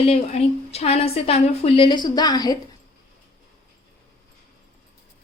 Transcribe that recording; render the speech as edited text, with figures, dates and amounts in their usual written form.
आणि छान असे तांदूळ फुललेले सुद्धा आहेत.